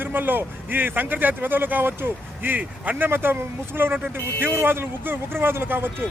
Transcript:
తిరుమలలో ఈ సంకరజాతి వెధవలు కావచ్చు, ఈ అన్యమత ముసుగులో ఉన్నటువంటి తీవ్రవాదులు, ఉగ్రవాదులు కావచ్చు.